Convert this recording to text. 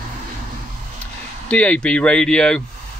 DAB radio.